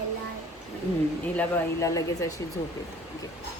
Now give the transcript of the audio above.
हिला लगेच अशी झोप येते म्हणजे.